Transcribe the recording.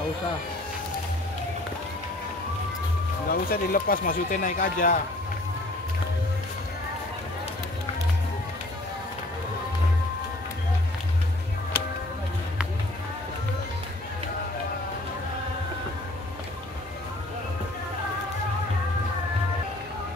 Nggak usah dilepas, maksudnya naik aja.